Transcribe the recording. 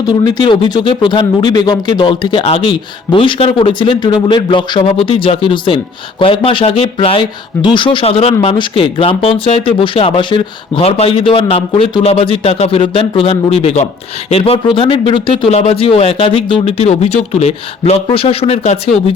দুর্নীতির অভিযোগে প্রধান নুরি বেগমকে দল থেকে আগেই বহিষ্কার করেছিলেন তৃণমূলের ব্লক সভাপতি জাকির হোসেন। কয়েক মাস আগে প্রায় 200 সাধারণ মানুষকে গ্রাম পঞ্চায়েতে বসে আবাসের ঘর পাইয়ে দেওয়ার নাম করে তোলাবাজির টাকা ফেরত দেন প্রধান নুরি বেগম। এরপর প্রধানের বিরুদ্ধে তোলাবাজি ও একাধিক দুর্নীতির অভিযোগ তুলে ব্লক প্রশাসনের কাছে অভিযোগ।